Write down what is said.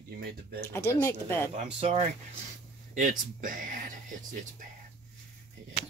You made the bed. I did make the bed. I'm sorry. It's bad. It's bad. It's